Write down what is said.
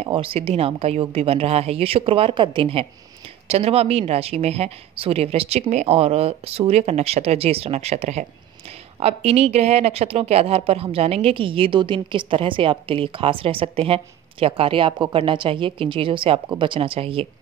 और सिद्धि नाम का योग भी बन रहा है। ये शुक्रवार का दिन है। चंद्रमा मीन राशि में है, सूर्य वृश्चिक में और सूर्य का नक्षत्र ज्येष्ठ नक्षत्र है। अब इन्हीं ग्रह नक्षत्रों के आधार पर हम जानेंगे कि ये दो दिन किस तरह से आपके लिए खास रह सकते हैं, क्या कार्य आपको करना चाहिए, किन चीज़ों से आपको बचना चाहिए।